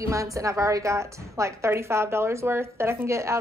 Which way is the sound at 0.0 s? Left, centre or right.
Right.